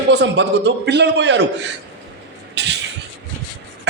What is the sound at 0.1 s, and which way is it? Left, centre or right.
A man's voice, right.